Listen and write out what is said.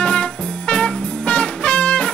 (no speech)